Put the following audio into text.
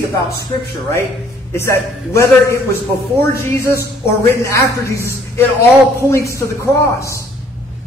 About Scripture, right? Is that whether it was before Jesus or written after Jesus, it all points to the cross.